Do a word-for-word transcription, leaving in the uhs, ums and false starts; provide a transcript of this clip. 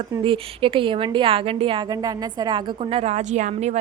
ఇక ఏవండి ఆగండి ఆగండి అన్నా సరే ఆగకుండా రాజు యామిని.